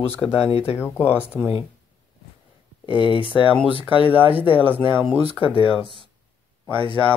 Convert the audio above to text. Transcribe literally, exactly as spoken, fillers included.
Música da Anitta que eu gosto também. É, isso é a musicalidade delas, né? A música delas. Mas já.